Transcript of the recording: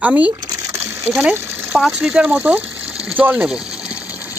আমি এখানে 5 লিটার মতো জল নেব।